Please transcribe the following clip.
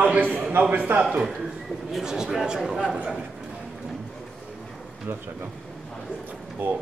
Nowy statut. Dlaczego? Bo